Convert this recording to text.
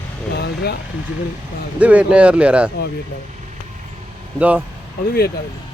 4:30 5 മണി. ഇത് വിയറ്റ്നാം ഏർലിയറാ? ആ, വിയറ്റ്നാം. എന്തോ? അത് വിയറ്റ്നാമില്ല.